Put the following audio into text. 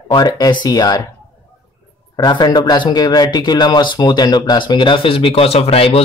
और SER, rough endoplasmic reticulum और smooth endoplasmic. Rough is because of.